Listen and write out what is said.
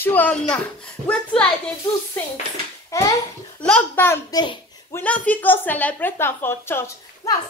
Sure na wetin I dey do since, eh? Lockdown dey, we no fit go celebrate am for church. Now.